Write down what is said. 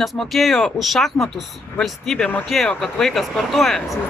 Nes mokėjo už šachmatus, valstybė mokėjo, kad vaikas sportuoja.